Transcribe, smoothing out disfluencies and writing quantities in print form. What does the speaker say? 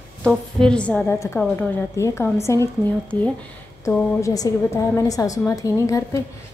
तो फिर ज़्यादा थकावट हो जाती है, काम से नहीं इतनी होती है। तो जैसे कि बताया मैंने, सासू माँ थी नहीं घर पे।